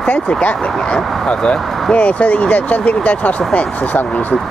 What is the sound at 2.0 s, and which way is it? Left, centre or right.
Speech, left.